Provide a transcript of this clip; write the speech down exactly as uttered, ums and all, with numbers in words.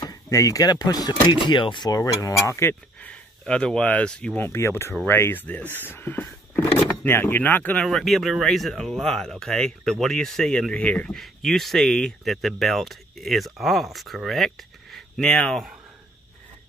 Now you gotta push the P T O forward and lock it. Otherwise, you won't be able to raise this. Now, you're not gonna be able to raise it a lot, okay? But what do you see under here? You see that the belt is off, correct? Now,